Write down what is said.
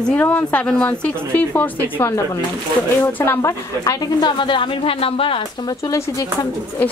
01716346199। তো এই হচ্ছে নাম্বার। আর এটা কিন্তু আমাদের আমির ভাইয়ের নাম্বার। আজকে আমরা চলে এসেছি।